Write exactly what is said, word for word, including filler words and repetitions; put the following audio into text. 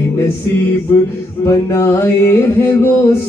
नसीब बनाए हैं वो।